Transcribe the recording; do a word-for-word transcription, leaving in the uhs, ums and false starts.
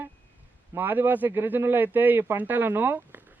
మా ఆదివాసీ గిరిజనులు అయితే ఈ పంటలను.